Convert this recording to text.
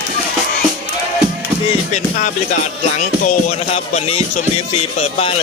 นี่เป็นภาพบรรยากาศหลังโกนะครับ วันนี้ชลบุรี FC เปิดบ้าน